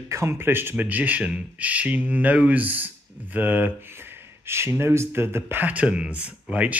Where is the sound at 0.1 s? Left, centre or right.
Right.